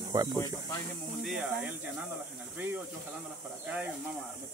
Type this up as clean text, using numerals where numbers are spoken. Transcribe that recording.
Con mi papá hicimos un día, él llenándolas en el río, yo jalándolas para acá y mi mamá.